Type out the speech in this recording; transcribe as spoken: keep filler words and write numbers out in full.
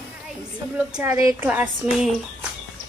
सब लोग जा रहे हैं क्लास में।